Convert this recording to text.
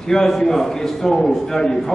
手足が欠損したり。